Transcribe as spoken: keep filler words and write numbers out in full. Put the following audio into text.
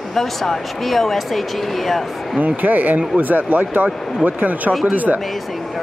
Vosage, V O S A G E S. Okay, and was that like dark? What kind of chocolate is that? Amazing.